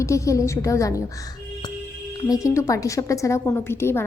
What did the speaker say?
পিঠে খেলে সেটাও জানিও। আমি কিন্তু পাটিসাপটা ছাড়া কোনো পিঠেই বানাতে।